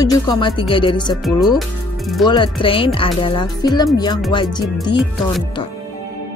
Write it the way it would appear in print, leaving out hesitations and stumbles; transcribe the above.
7,3 dari 10. Bullet Train adalah film yang wajib ditonton.